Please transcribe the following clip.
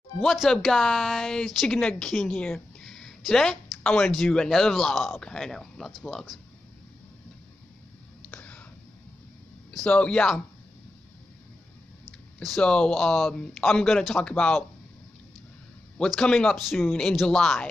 What's up, guys? Chicken Nugget King here. Today, I want to do another vlog. I know, lots of vlogs. So, yeah. I'm going to talk about what's coming up soon in July.